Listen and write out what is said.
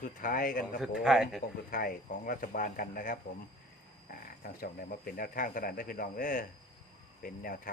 สุดท้ายกันครับผม ของสุดท้าย ของสุดท้ายของรัฐบาลกันนะครับ ผม ทางช่องได้มาเป็นแนวทางเท่านั้นได้อพี่น้องเด้อ เป็นแนวทาง